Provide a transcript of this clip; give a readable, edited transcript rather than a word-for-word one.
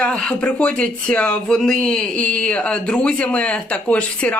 Приходять вони і друзями, також всі.